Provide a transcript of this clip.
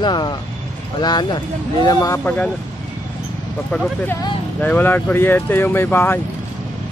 Wala na. Hindi na makapag ano, papagupit. Dahil wala kuryente yung may bahay.